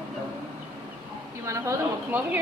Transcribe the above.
You want to hold him? Well, come over here.